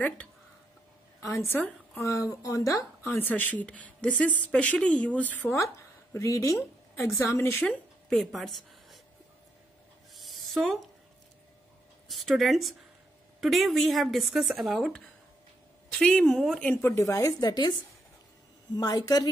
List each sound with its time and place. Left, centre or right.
1.2 s a woman's voice: left
3.2 s speech: left
5.4 s speech: left
6.1 s a woman's voice: left
8.1 s a woman's voice: centre
10.1 s a sound: centre
12.1 s speech: centre
16.5 s speech: centre
16.8 s a woman's voice: left
18.8 s a woman's voice: left